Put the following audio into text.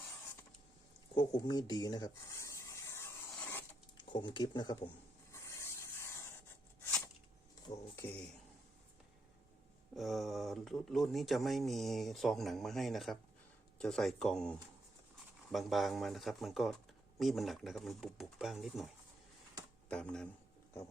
ควบคุมมีดดีนะครับ คมกริบนะครับผม โอเค รุ่นนี้จะไม่มีซองหนังมาให้นะครับ จะใส่กล่อง บางๆมานะครับ มันก็มีดมันหนักนะครับ มันบุบๆบ้างนิดหน่อย ตามนั้นครับ